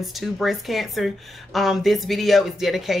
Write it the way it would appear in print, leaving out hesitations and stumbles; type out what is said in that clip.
To breast cancer. This video is dedicated.